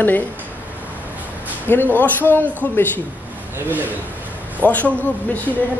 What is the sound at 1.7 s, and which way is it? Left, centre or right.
A woman's voice, left.